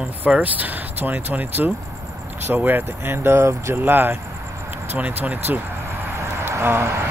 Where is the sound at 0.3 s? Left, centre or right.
Right.